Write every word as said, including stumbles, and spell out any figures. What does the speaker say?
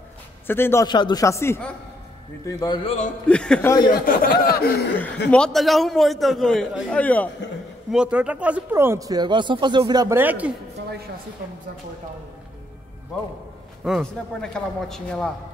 Você tem dó do chassi? Ah, não tem dó violão. Aí, ó. Moto já arrumou então, Cauê. Aí, ó. O motor tá quase pronto, filho. Agora é só fazer o virabreque. Falar em chassi pra não precisar cortar o vão. Hum. Se não pôr naquela motinha lá.